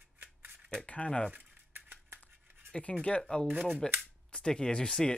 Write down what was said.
It can get a little bit sticky, as you see.